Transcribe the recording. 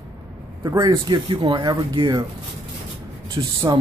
The greatest gift you're going to ever give to